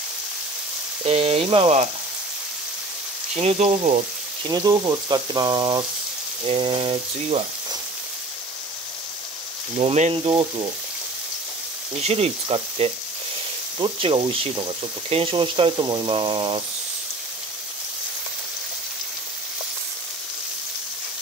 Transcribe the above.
今は絹豆腐を使ってます。次は木綿豆腐を2種類使って、どっちが美味しいのかちょっと検証したいと思います。